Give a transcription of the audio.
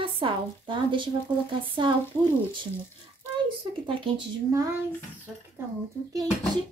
Sal, tá? Deixa eu colocar sal por último. Ah, isso aqui tá quente demais, isso aqui tá muito quente.